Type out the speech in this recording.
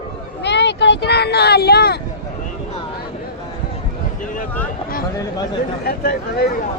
మేము ఇక్కడ వచ్చిన అన్న.